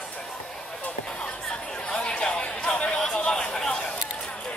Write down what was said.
然后你脚可以帮我看一下。